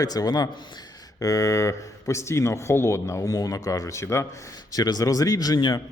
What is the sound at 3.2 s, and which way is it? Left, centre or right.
Speech, left.